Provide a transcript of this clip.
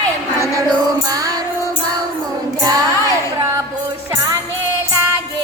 મનડું મારું બહુ મૂંઝાય. પ્રભુ શાને લાગે.